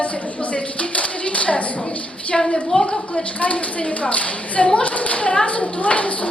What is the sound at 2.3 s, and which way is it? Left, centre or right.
Speech, centre.